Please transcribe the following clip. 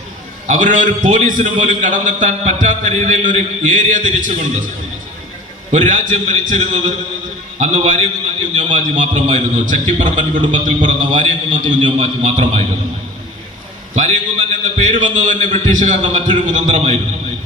അവരുടെ ഒരു പോലീസിന് പോലും കടന്നെത്താൻ പറ്റാത്ത രീതിയിൽ ഒരു ഏരിയ തിരിച്ചുകൊണ്ട് ഒരു രാജ്യം ഭരിച്ചിരുന്നത് അന്ന് വാര്യംകുന്നത്ത് കുഞ്ഞോമാജി മാത്രമായിരുന്നു. ചക്കിപ്പറമ്പൻ കുടുംബത്തിൽ പിറന്ന വാര്യംകുന്നത്ത് കുഞ്ഞോമാജി മാത്രമായിരുന്നു. വാര്യംകുന്നൻ എന്ന പേര് വന്നത് തന്നെ ബ്രിട്ടീഷുകാരുടെ മറ്റൊരു കുതന്ത്രമായിരുന്നു.